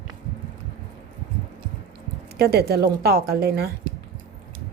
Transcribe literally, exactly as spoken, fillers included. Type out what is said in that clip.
ก็เดี๋ยวจะลงต่อกันเลยนะ